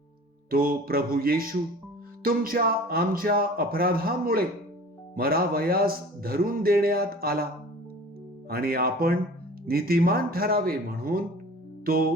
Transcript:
तो प्रभू येशू तुमच्या आमच्या अपराधामुळे मरावयास धरून देण्यात आला आणि आपण नीतिमान ठरावे म्हणून तो.